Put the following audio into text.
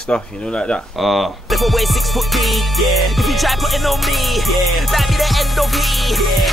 Stuff, you know, like that. Live away 6 foot deep, yeah. If you try putting on me, yeah, that be the end of he, yeah.